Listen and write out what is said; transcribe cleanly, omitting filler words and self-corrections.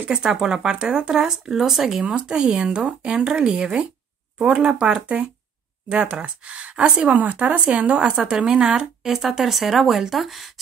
El que está por la parte de atrás lo seguimos tejiendo en relieve por la parte de atrás. Así vamos a estar haciendo hasta terminar esta tercera vuelta.